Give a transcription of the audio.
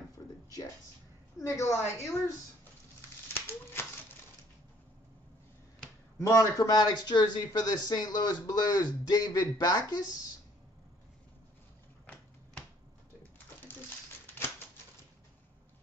For the Jets, Nikolaj Ehlers. Monochromatics jersey for the St. Louis Blues, David Backes. David Backes.